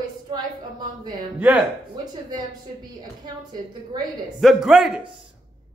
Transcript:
A strife among them. Yes. Which of them should be accounted the greatest? The greatest.